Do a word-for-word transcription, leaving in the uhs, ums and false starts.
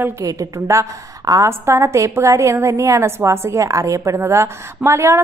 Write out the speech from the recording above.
കേട്ടിട്ടുണ്ട്. ആസ്ഥാന തേപ്പുകാരി എന്ന് തന്നെയാണ് സ്വാസിക അറിയപ്പെടുന്നത്. മലയാള.